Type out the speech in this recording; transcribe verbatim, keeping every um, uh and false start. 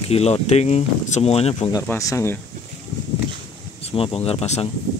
Lagi loading, semuanya bongkar pasang ya. Semua bongkar pasang.